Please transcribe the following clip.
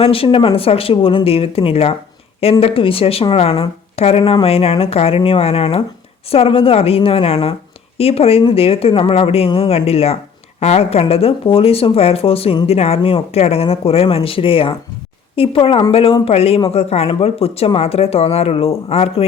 മനുഷ്യന്റെ മനസാക്ഷി പോലും ദൈവത്തിനില്ല. എന്തൊക്കെ വിശേഷങ്ങളാണ്! കരുണാമയനാണ്, കാരുണ്യവാനാണ്, സർവ്വതും അറിയുന്നവനാണ്. ഈ പറയുന്ന ദൈവത്തെ നമ്മൾ അവിടെ എങ്ങും കണ്ടില്ല. ആകെ കണ്ടത് പോലീസും ഫയർഫോഴ്സും ഇന്ത്യൻ ആർമിയും ഒക്കെ അടങ്ങുന്ന കുറേ മനുഷ്യരെയാണ്. ഇപ്പോൾ അമ്പലവും പള്ളിയും ഒക്കെ കാണുമ്പോൾ പുച്ഛം മാത്രമേ തോന്നാറുള്ളൂ. ആർക്കു.